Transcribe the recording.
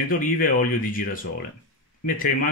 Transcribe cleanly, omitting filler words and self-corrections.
D'olive e olio di girasole. Metteremo.